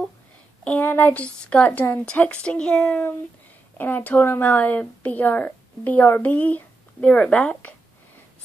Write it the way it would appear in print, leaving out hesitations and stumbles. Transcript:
And I just got done texting him, and I told him I would BRB, be right back.